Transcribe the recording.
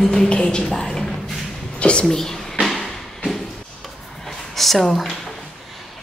3 kg bag. Just me. So.